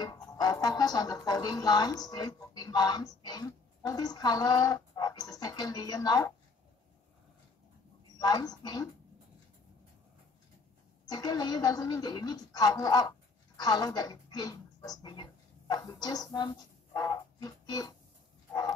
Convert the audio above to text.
Focus on the folding lines, okay, folding lines, okay. All this color is the second layer now. Lines, okay. Second layer doesn't mean that you need to cover up the color that you paint in the first layer, but you just want to make it